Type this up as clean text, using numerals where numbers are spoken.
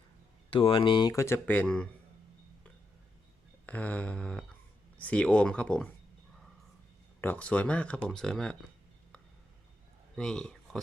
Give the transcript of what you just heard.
ตัวนี้ก็จะเป็น สีโอมครับผม ดอกสวยมากครับผมสวยมาก นี่